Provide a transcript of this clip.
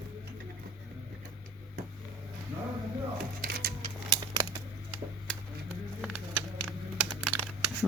Şu.